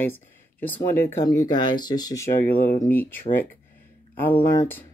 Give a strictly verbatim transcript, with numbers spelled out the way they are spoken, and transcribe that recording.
Just wanted to come you guys just to show you a little neat trick I learned.